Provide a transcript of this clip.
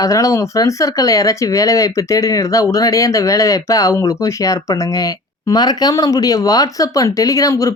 அதனால உங்க ஃப்ரெண்ட்ஸ் சர்க்கிள்ல யாராச்சும் வேலைவாய்ப்பு தேடின்னு இருந்தா உடனடியாக இந்த வேலைவாய்ப்பை அவங்களுக்கும் ஷேர் பண்ணுங்க. மறக்காம நம்மளுடைய WhatsApp and Telegram group.